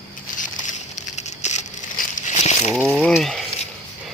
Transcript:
โอ้ย